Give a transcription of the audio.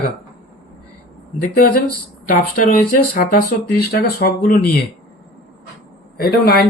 দেখতে পাচ্ছেন টাপসটা রয়েছে 2730 টাকা সবগুলো নিয়ে। এটাও 9।